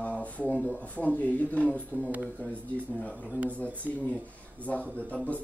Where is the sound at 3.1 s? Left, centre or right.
Right.